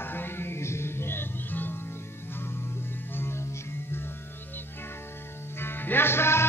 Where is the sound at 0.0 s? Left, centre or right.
Left.